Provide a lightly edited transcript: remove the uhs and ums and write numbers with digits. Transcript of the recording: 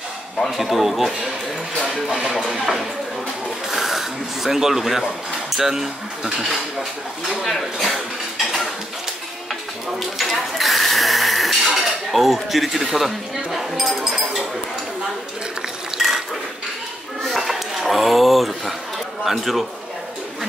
비도 오고 센 걸로 그냥 짠. 어우, 찌릿찌릿하다. 어우, 좋다. 안주로.